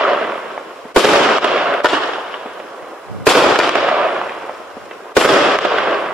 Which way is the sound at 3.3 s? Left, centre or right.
Centre.